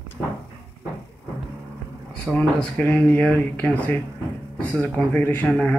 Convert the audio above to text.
So on the screen here you can see this is a configuration I